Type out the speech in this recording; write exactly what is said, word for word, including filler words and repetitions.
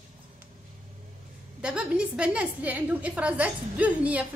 دابا بالنسبة للناس اللي عندهم افرازات دهنية في.